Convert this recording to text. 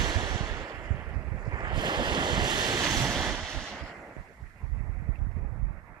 (no speech)